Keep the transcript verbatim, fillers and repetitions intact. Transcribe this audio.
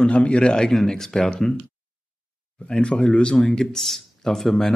Und haben ihre eigenen Experten. Einfache Lösungen gibt's dafür meiner